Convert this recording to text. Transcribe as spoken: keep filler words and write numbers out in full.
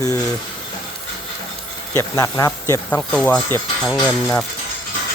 คือ เจ็บหนักนะครับ เจ็บทั้งตัว เจ็บทั้งเงินนะครับ